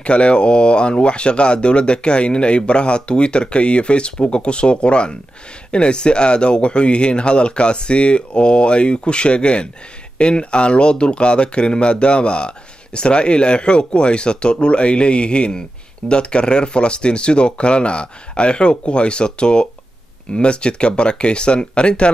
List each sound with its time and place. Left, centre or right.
0.0 s speech: left